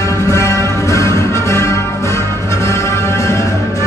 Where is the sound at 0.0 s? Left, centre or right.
Left.